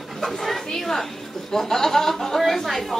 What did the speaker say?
See, look. Where is my phone?